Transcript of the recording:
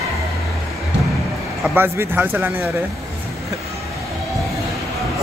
अब्बास भी थार चलाने जा रहे हैं।